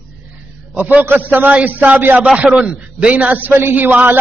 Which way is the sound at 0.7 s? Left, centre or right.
Right.